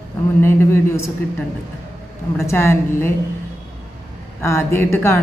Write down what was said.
മുന്നേ അതിന്റെ വീഡിയോസൊക്കെ ഇട്ടിട്ടുണ്ട്. നമ്മുടെ ചാനലിൽ ആദ്യമായിട്ട്.